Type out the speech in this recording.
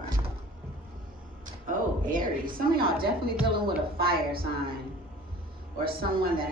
Oh, Aries. Some of y'all definitely dealing with a fire sign or someone that